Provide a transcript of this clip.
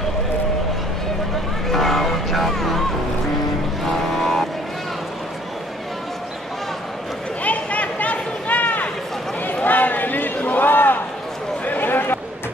Ahotsa.info.